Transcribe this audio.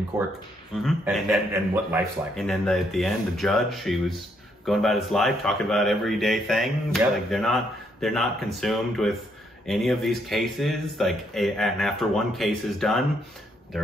Court. And what life's like. And then at the end, the judge, he was going about his life, talking about everyday things. Yep. Like they're not consumed with any of these cases. Like, and after one case is done, they're